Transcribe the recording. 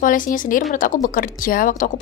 Eksfoliasinya sendiri menurut aku bekerja. Waktu aku